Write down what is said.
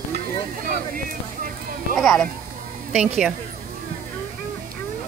I got him. Thank you.